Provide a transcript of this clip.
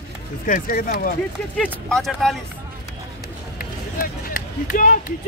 इसका कितना हुआ? 548। खींचो।